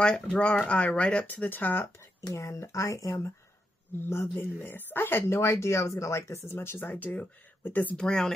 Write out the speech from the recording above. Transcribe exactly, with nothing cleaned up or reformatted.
I draw our eye right up to the top, and I am loving this. I had no idea I was gonna like this as much as I do with this brown.